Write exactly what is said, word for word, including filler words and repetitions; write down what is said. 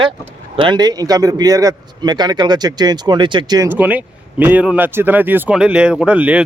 రండి, ఇంకా మీరు క్లియర్గా మెకానికల్గా చెక్ చేయించుకోండి. చెక్ చేయించుకొని మీరు నచ్చితేనే తీసుకోండి, లేదు కూడా లేదు.